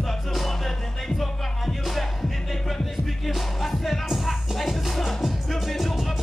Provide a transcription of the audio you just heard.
Start to wonder, then they talk behind your back, and they rep, they speaking. I said I'm hot like the sun, the middle of.